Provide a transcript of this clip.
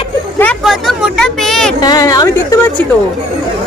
দেখ কত মোটা পেট। হ্যাঁ, আমি দেখতে পাচ্ছি তো।